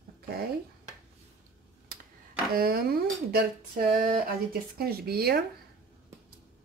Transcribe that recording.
Okay، درت غادي ندير سكنجبير.